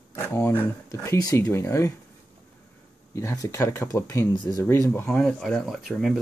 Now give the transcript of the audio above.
On the PCduino, you'd have to cut a couple of pins. There's a reason behind it. I don't like to remember